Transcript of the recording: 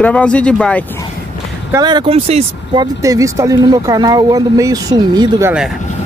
Gravar uns vídeos de bike. Galera, como vocês podem ter visto ali no meu canal, eu ando meio sumido, galera.